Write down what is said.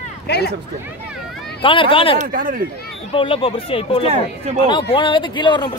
Corner corner corner. இப்போ உள்ள போ கிறிஸ்டியன், இப்போ உள்ள போ. ஆனா போன வேகத்துக்கு கீழ வரணும்.